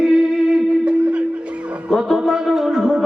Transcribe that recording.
কত মানুষ।